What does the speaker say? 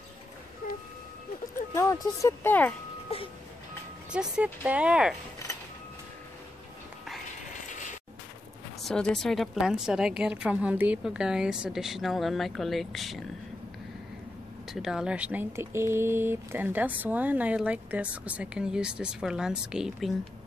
No, just sit there. Just sit there. So these are the plants that I get from Home Depot, guys. Additional on my collection. $2.98. And this one, I like this because I can use this for landscaping.